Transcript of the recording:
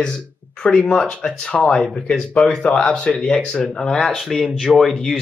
Is pretty much a tie because both are absolutely excellent, and I actually enjoyed using.